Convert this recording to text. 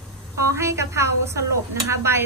พอให้กะเพราสลบนะคะ ใบ